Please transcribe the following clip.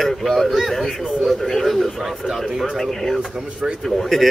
Well, I bet this what's up there and just like stopped any type of bullets coming straight through.